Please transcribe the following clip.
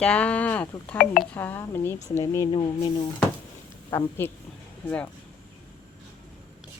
จ้าทุกท่านนะคะวันนี้เสนอเมนู ตำพริกแล้ว